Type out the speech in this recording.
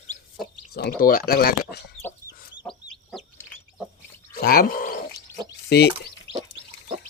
สองตัวละหลักๆ สาม สี่